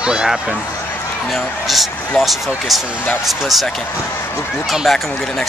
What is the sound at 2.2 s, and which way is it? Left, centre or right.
Speech, centre.